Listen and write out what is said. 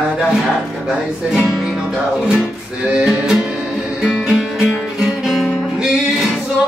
Nähdä härkäpäisen Minotaurukseen. Niin.